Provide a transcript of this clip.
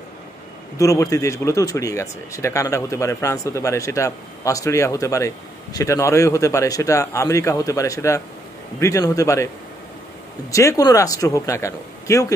দূরবর্তী দেশগুলোতেও ছড়িয়ে গেছে। সেটা কানাডা হতে পারে, ফ্রান্স হতে পারে, সেটা অস্ট্রেলিয়া হতে পারে, সেটা নরওয়ে হতে পারে, সেটা আমেরিকা হতে পারে, সেটা ব্রিটেন হতে পারে, যে কোনো রাষ্ট্র হোক না কেন, কেউ।